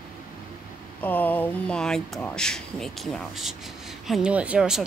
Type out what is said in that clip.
Oh my gosh, Mickey Mouse. I knew it, 0.